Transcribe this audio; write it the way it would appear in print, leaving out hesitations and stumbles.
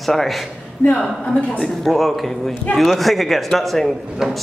Sorry. No, I'm a cast member. Well, okay. Well, you look like a guest. Not saying, I'm just